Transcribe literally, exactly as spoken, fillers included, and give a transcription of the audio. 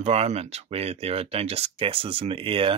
Environment where there are dangerous gases in the air.